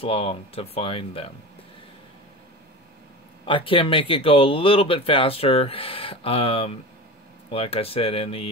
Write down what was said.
long to find them. I can make it go a little bit faster. Like I said in the